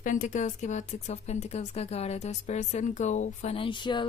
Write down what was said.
Pentacles के बाद six of pentacles का कार्ड है, तो इस पर्सन को फाइनेंशियल।